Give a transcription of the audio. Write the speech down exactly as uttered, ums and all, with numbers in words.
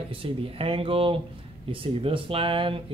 You see the angle, you see this line.